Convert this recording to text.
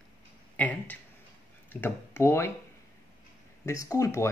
And the boy, the school boy.